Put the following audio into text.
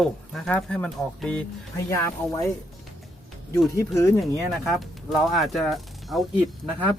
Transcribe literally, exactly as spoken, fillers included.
นะครับ ให้มันออกดีพยายามเอาไว้ อยู่ที่พื้นอย่างเงี้ยนะครับ เราอาจจะเอาอิฐนะครับ